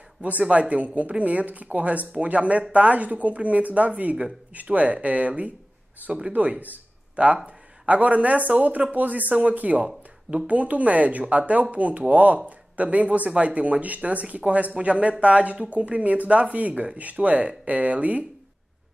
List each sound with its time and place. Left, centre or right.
0.2 s speech: right